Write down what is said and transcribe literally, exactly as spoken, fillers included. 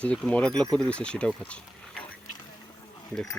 যে একটু ময়লা টলা পড়ে রয়েছে সেটাও খাচ্ছে। দেখুন।